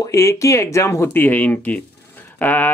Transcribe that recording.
एक ही एग्जाम होती है इनकी।